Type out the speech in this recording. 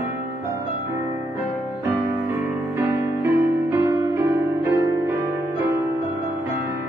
(no speech)